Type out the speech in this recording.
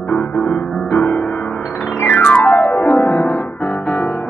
(no speech)